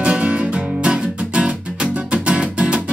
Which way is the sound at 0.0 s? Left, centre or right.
Right.